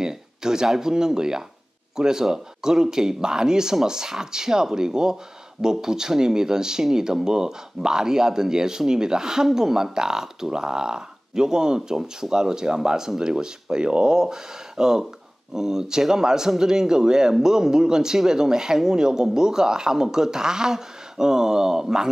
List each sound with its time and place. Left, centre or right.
0.0 s speech: centre